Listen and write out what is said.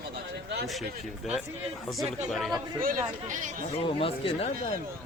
Bu şekilde hazırlıkları yaptık. Oo, maske nereden?